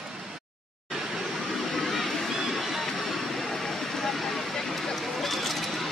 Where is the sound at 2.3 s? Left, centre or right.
Centre.